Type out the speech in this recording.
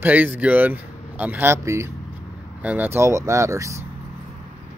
Pays good, I'm happy, and that's all that matters.